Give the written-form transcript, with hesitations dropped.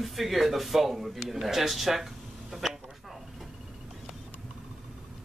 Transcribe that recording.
Figure the phone would be in there? Just check the thing for his phone.